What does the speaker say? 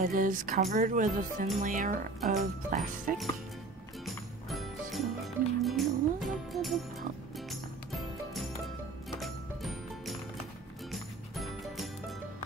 It is covered with a thin layer of plastic. So I'm gonna need a little bit of help.